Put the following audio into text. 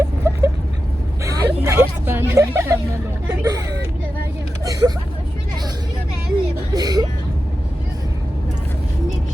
Bunu at bence, mükemmel oldu. Bir de vereceğim. Şöyle.